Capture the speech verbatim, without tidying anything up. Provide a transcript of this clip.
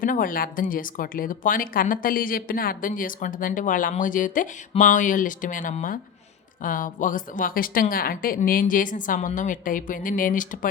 వాళ్ళు అర్థం చేసుకోవట్లేదు. పోనీ కన్న తల్లి చెప్పినా అర్థం చేసుకుంటుందంటే వాళ్ళ అమ్మకి చెబితే మామయ్య వాళ్ళు ఇష్టమేనమ్మా, ఒక ఒక ఇష్టంగా అంటే నేను చేసిన సంబంధం ఇట్ట అయిపోయింది, నేను ఇష్టపడి.